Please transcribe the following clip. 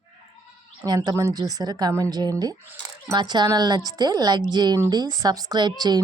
ఎంతమంది చూసారో కామెంట్ చేయండి. మా ఛానల్ నచ్చితే లైక్ చేయండి, సబ్స్క్రైబ్ చేయండి.